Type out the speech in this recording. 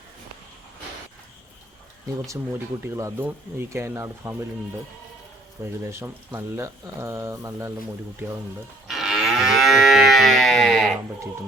ഇനി കുറച്ച് മൂരിക്കുട്ടികൾ അതും ഈ KNR ഫാമിലുണ്ട്. അപ്പോൾ ഏകദേശം നല്ല നല്ല നല്ല മൂരിക്കുട്ടികളുണ്ട്. അത് കാണാൻ പറ്റിയിട്ടുണ്ട്.